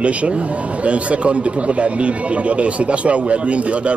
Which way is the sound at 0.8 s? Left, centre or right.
Right.